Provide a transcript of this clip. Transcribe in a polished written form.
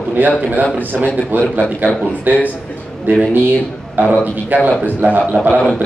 Oportunidad que me dan precisamente poder platicar con ustedes, de venir a ratificar la palabra del